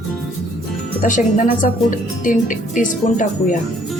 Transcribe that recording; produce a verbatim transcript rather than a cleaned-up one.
आता शेंगदाण्याचा कूट तीन टीस्पून टाकूया.